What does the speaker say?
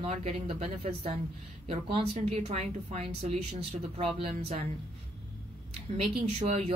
Not getting the benefits done. You're constantly trying to find solutions to the problems and making sure